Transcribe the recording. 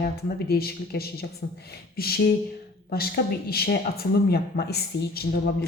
Hayatında bir değişiklik yaşayacaksın. Bir şey, başka bir işe atılım yapma isteği içinde olabilirsin.